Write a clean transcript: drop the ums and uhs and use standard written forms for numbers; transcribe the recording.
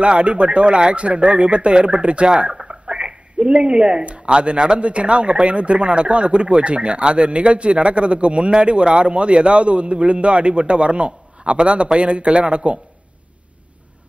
அடிபட்டோ இல்ல ஆக்சிடென்டோ விபத்தோ ஏற்பட்டுருச்சா? இல்லைங்களே. அது நடந்துச்சுன்னா உங்க பையனுக்கு திருமணம் நடக்கும். அந்த குறிப்பு வச்சுக்கங்க. அது நிகழ்ச்சி நடக்கிறதுக்கு முன்னாடி ஒரு 6 மாதம் ஏதாவது வந்து விழுந்தோ அடிபட்டோ வரணும். அப்பதான் அந்த பையனுக்கு கல்யாணம் நடக்கும்.